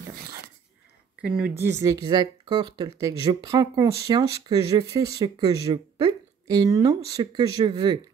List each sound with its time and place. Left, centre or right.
1.2 s speech: centre